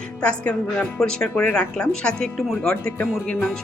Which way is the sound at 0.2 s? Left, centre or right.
Centre.